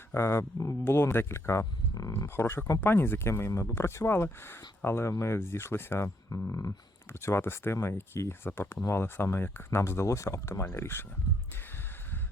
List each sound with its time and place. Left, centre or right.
0.1 s speech: left
6.5 s speech: left